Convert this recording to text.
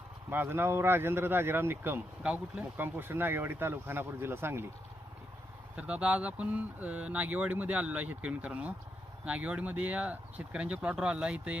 माझं नाव राजेंद्र दाजीराम निकम. गाव कुठलं? मुक्काम पोस्ट नागेवाडी, तालुका खानापूर, जिल्हा सांगली. तर दादा, आज आपण नागेवाडीमध्ये आलेलो आहे. शेतकरी मित्रांनो, नागेवाडीमध्ये या शेतकऱ्यांच्या प्लॉटवर आलो आहे. इथे.